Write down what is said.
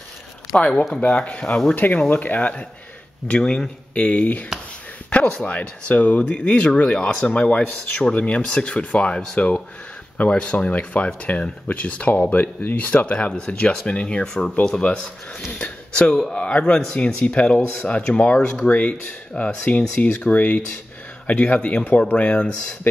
All right, welcome back. We're taking a look at doing a pedal slide. So these are really awesome. My wife's shorter than me. I'm 6'5", so my wife's only like 5'10", which is tall, but you still have to have this adjustment in here for both of us. So I run CNC pedals. Jamar's great. CNC is great. I do have the import brands.